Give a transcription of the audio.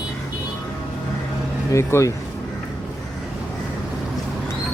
Mikoy.